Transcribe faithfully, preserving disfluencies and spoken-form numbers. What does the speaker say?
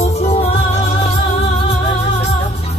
Toi.